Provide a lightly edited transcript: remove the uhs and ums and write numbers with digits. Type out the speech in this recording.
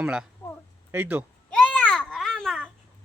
আমরা এই তো।